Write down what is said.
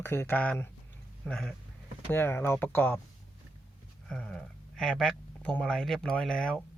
คือการ นะฮะเมื่อเราประกอบ แอร์แบ็กพวงมาลัยเรียบร้อยแล้ว